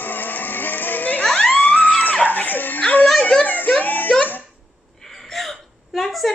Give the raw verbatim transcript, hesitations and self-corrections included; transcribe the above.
เอาเลยหยุดหยุดหยุด ลักษ